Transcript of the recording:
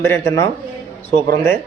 బిర్యానీ తిన్నాం, సూపర్ ఉంది.